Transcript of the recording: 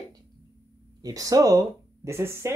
If so, this is